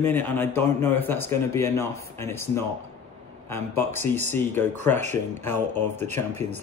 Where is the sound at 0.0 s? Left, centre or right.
Centre.